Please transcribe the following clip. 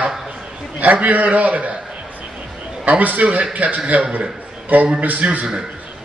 And we heard all of that. And we're still catching hell with it, because we're misusing it.